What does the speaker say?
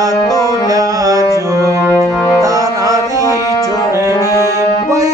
तो ल्याजो तारा री चुनड़ी।